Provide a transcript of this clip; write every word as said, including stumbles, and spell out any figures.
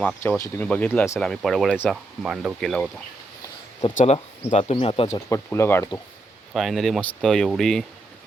मागच्या वर्षी तुम्ही बघितलं असेल, आम्ही पडवळ्याचा मांडव केला होता. तर चला, जातो मी आता, झटपट फुलं काढतो. फायनली मस्त एवढी.